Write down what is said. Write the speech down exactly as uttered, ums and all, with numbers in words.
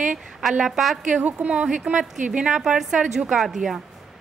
अल्लाह पाक के हुक्म व हिकमत की बिना पर सर झुका दिया।